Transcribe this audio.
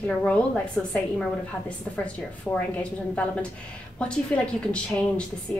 Role, like so say Eimear would have had this is the first year for engagement and development. What do you feel like you can change this year?